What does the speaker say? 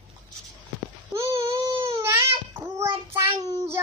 น่ากลัวจัง